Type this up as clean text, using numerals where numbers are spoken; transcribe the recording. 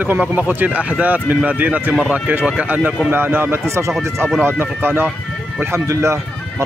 معكم اخوتي الأحداث من مدينة مراكش وكانكم معنا. ما تنساوش اخوتي تابوناو عندنا في القناة، والحمد لله.